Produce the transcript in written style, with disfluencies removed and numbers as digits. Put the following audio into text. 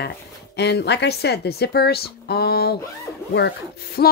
And like I said, the zippers all work flawlessly.